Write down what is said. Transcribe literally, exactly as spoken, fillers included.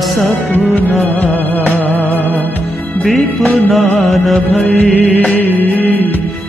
सपना विपना नभई।